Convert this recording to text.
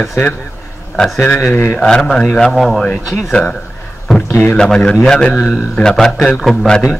Hacer armas, digamos, hechizas, porque la mayoría de la parte del combate.